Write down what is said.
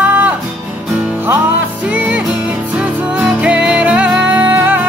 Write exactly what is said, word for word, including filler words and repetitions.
走り続ける。